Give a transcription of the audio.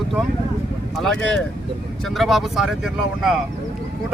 ప్రభుత్వం అలాగే చంద్రబాబు సారథ్యంలో ఉన్న.